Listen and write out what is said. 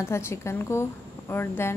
था चिकन को। और then.